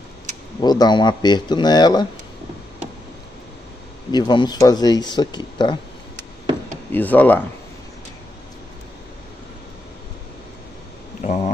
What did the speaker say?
Vou dar um aperto nela e vamos fazer isso aqui, tá? Isolar. Ó.